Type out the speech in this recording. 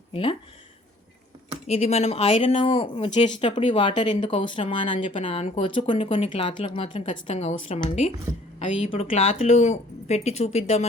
ఇలా ఇది మనం ఐరన్ చేసేటప్పుడు ఈ వాటర్ ఎందుకు అవసరమా అని చెప్పి అనుకోవచ్చు. కొన్ని కొన్ని క్లాత్లకు మాత్రం ఖచ్చితంగా అవసరం అండి. అవి ఇప్పుడు క్లాత్లు పెట్టి చూపిద్దామని.